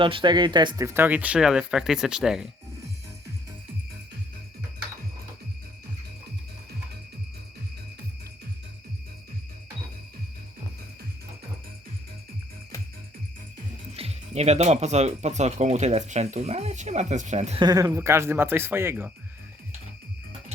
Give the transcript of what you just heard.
Są 4 testy, w teorii 3, ale w praktyce 4. Nie wiadomo po co komu tyle sprzętu, no ale trzyma ten sprzęt, bo każdy ma coś swojego.